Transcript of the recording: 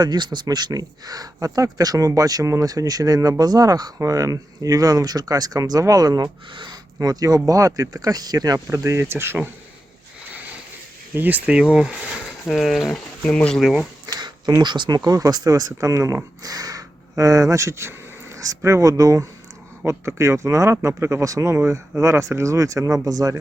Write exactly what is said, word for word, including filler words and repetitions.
Дійсно смачний. А так, те, що ми бачимо на сьогоднішній день на базарах, е, Ювілейному Черкаському завалено, от, його багато, і така херня продається, що їсти його е, неможливо, тому що смакових властивостей там нема. Е, значить, з приводу от такий от виноград, наприклад, в основному зараз реалізується на базарі.